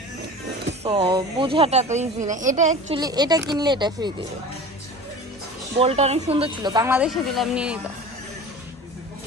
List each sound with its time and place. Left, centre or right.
0.7 s speech: centre
3.0 s speech: centre
5.7 s speech: centre